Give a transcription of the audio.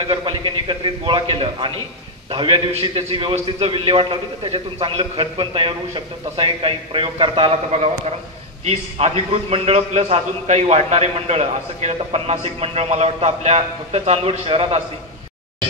नगरपालिकेने एकत्रित गोळा केलं आणि 10व्या दिवशी त्याची व्यवस्थित जर विल्हेवाट लावली तर त्याच्यातून चांगलं खत पण तयार होऊ शकतं. तसाही काही प्रयोग करता आला तर बघावा, कारण 30 अधिकृत मंडळ प्लस अजून काही वाढणारे मंडळ असं केलं तर 50 एक मंडळ मला वाटतं आपल्या फक्त चांदवड शहरात असतील.